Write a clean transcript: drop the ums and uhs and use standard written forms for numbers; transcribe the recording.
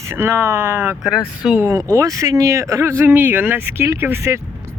На красу осені, розумію, наскільки все.